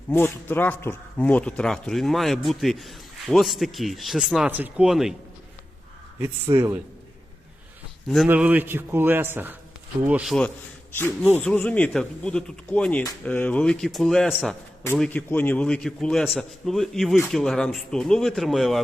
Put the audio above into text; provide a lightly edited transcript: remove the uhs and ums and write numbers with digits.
Мототрактор, він має бути ось такий, 16 коней від сили. Не на великих колесах, тому що, ну, зрозумійте, буде тут коні, великі колеса, великі коні, великі колеса, ну і ви кілограм 100, ну витримає вам.